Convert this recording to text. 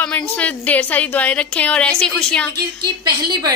Comments में ढेर सारी दुआएं रखें और ऐसी खुशियां। की पहली।